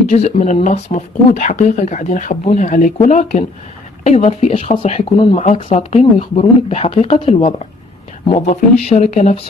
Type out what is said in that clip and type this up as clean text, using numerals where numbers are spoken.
جزء من النص مفقود، حقيقة قاعدين يخبونها عليك، ولكن أيضا في أشخاص راح يكونون معاك صادقين ويخبرونك بحقيقة الوضع. موظفين الشركة نفسهم.